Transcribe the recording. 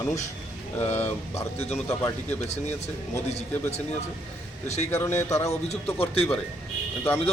মানুষ ভারতীয় জনতা পার্টিকে বেছে নিয়েছে, মোদিজিকে বেছে নিয়েছে। তো সেই কারণে তারা অভিযুক্ত করতেই পারে, কিন্তু আমি তো।